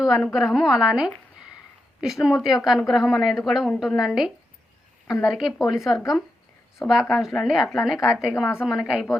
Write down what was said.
అనుగ్రహము అలానే విష్ణుమూర్తి యొక్క అనుగ్రహం అనేది కూడా ఉంటుందండి. అందరికీ పోలీస్ వర్గం శుభాకాంక్షలు అండి. అట్లానే కార్తీక మాసం మనకి అయిపోతుంది.